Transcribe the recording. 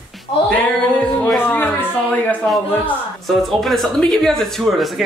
Oh, there it is, boys. So you guys already saw it, you guys saw how it looks. So let's open this up. Let me give you guys a tour of this, okay?